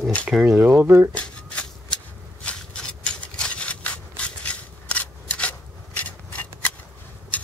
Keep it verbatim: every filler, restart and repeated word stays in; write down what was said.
Let's turn it over.